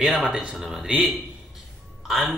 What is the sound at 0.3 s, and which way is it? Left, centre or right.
Speech, centre.